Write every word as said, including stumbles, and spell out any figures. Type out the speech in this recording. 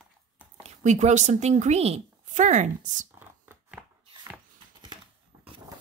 We grow something green, ferns.